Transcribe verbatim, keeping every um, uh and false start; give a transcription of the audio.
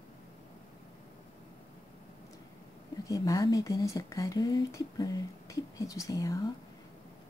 여기 마음에 드는 색깔을 팁을 팁 해주세요.